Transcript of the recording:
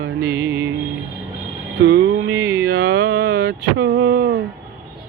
তুমি আছো।